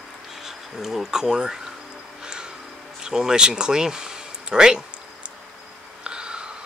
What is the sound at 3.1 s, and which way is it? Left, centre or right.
Speech, centre.